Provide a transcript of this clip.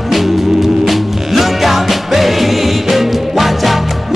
Look out, baby, watch out.